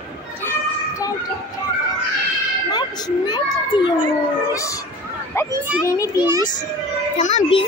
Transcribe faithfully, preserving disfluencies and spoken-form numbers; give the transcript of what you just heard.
Gel gel gel gel. Bak kimler gidiyormuş. Bak trene binmiş. Tamam biz.